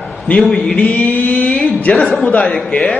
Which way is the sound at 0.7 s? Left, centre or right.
Left.